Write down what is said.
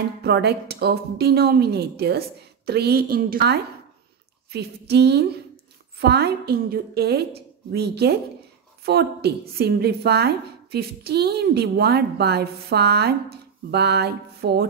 And product of denominators, 3 into 5, 15, 5 into 8, we get 40. Simplify, 15 divided by 5 by 40.